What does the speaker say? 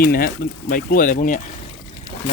นะฮะใบกล้วยอะไรพวกเนี้ย